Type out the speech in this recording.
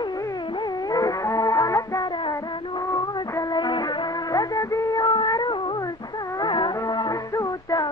Kala daraaranoo dhalay dadabiyo aruusa.